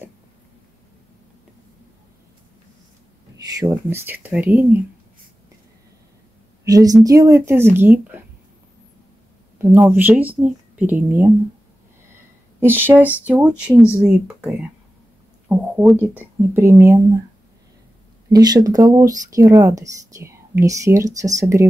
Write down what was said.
Еще одно стихотворение. Жизнь делает изгиб, вновь в жизни перемена. И счастье очень зыбкое уходит непременно. Лишь отголоски радости мне сердце согревают.